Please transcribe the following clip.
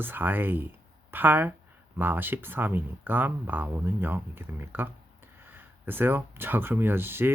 4a 8 마 13이니까 마 5는 0 이렇게 됩니까? 됐어요? 자, 그럼 이 아저씨.